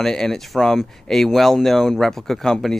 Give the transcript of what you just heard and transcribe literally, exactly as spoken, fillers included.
It, and it's from a well-known replica company.